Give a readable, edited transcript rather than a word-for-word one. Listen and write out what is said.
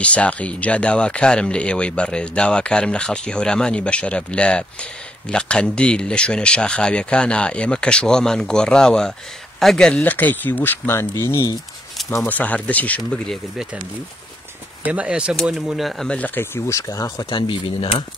ساقی. جا داواکارم لە ئێوەی بەڕێز، داواکارم لە خەڵکی هەورامانی بەشەرەف، لە قەندیل، لە شوێنە شاخاویەکانا، ئێمە کەشوهەوامان گۆڕاوە، ئەگەر لقێکی وشکمان بینی، مامۆستا هەر دەسیشم بگرێ گەر بێتەم دیو. ئێمە ئێسە بۆ نمونە ئەمە لقێکی وشکە ها، خۆتان بیبینن ها.